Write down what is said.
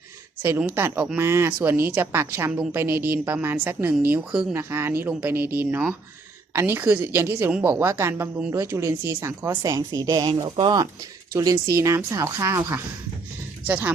ใส่ลุงตัดออกมา ส่วนนี้จะปักชำลงไปในดินประมาณสัก1 นิ้วครึ่งนะคะ อันนี้ลงไปในดินเนาะ อันนี้คืออย่างที่เสลุงบอกว่าการบำรุงด้วยจุลินทรีย์สังเคราะห์แสงสีแดง แล้วก็จุลินทรีย์น้ำสาวข้าวค่ะ จะทำ